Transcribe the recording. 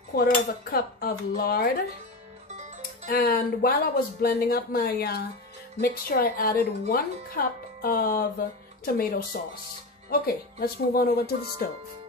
Quarter of a cup of lard. And while I was blending up my mixture, I added 1 cup of tomato sauce. Okay, let's move on over to the stove.